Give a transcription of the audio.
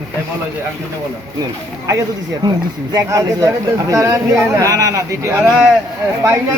বলো যে আঙ্কেলটা বলো। আগে তো দিছি একটা। একবার দিছি। না না না, দ্বিতীয়। তারা পাই না।